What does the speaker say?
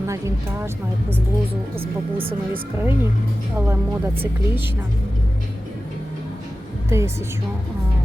На вінтажну якусь блузу з бабусиної скрині, але мода циклічна. 1000.